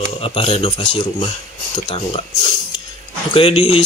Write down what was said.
Apa renovasi rumah tetangga. Oke, di